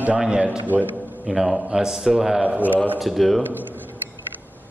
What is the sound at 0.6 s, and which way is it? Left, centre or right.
Speech, right.